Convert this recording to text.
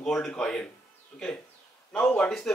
Gold coin. Okay. Now what is the